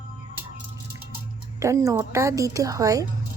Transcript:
এটা 9টা দিতে হয়।